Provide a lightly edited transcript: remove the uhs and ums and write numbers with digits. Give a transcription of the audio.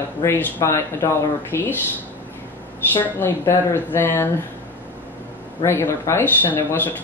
Raised by $1 a piece. Certainly better than regular price, and there was a